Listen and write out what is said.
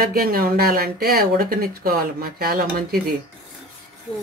ఆరోగ్యంగా ఉండాలంటే ఉడకనిచ్చుకోవాలమ్మా, చాలా మంచిది.